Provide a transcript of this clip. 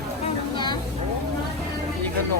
มีขน